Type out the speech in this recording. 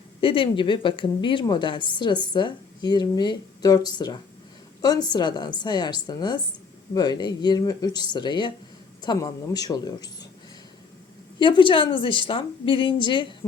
Dediğim gibi bakın bir model sırası 24 sıra. Ön sıradan sayarsanız böyle 23 sırayı tamamlamış oluyoruz. Yapacağınız işlem birinci